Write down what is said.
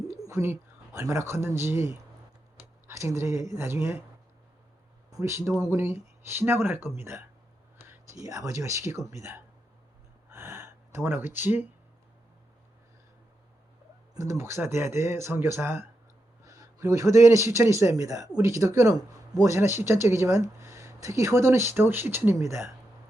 군이 얼마나 컸는지 학생들에게 나중에 우리 신동원 군이 신학을 할 겁니다. 이 아버지가 시킬 겁니다. 동원아, 그치? 너도 목사 돼야 돼. 선교사. 그리고 효도에는 실천이 있어야 합니다. 우리 기독교는 무엇이나 실천적이지만 특히 효도는 더욱 실천입니다.